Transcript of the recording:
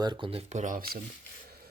Дверку не впирався б.